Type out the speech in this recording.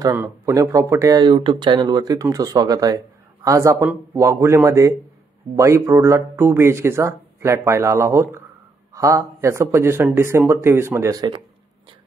मित्रांनो, पुणे प्रॉपर्टी या यूट्यूब चॅनलवरती तुमचं स्वागत आहे. आज आपण वाघोलीमध्ये बाईप रोडला 2 BHKचा फ्लॅट पाहायला आला आहोत. हा याचं पोझिशन डिसेंबर 23मध्ये असेल.